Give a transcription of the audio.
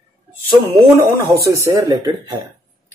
So moon उन houses से related है।